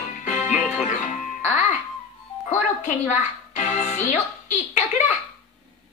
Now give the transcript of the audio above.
ノートニョ。ああ、コロッケには塩一択だ。